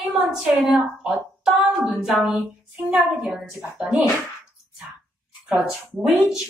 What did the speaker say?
Statement에는 어떤 문장이 생략이 되었는지 봤더니, 자, 그렇죠. Which